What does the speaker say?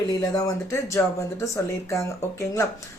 வெளியில தான் வந்துட்டு ஜாப் வந்துட்டு சொல்லியிருக்காங்க. ஓகேங்களா?